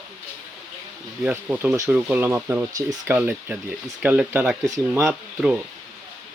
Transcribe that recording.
Viewers, প্রথমে শুরু করলাম আপনার হচ্ছে স্কারলেটটা দিয়ে। স্কারলেটটা রাখতেছি মাত্র।